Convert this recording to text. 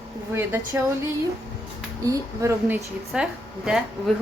Видача олії і виробничий цех, де